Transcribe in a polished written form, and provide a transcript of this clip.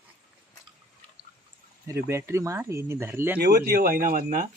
अरे बॅटरी मार, यांनी धरल्या. येवत येऊ आहे ना मधना.